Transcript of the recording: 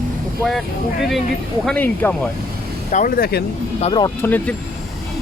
তো কয়েক কোটি রিঙ্গিত ওখানে ইনকাম হয়। তাহলে দেখেন তাদের অর্থনৈতিক।